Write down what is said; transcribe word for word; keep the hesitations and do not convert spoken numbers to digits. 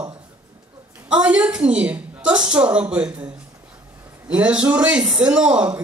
А як ні, то що робити? Не журись, синок.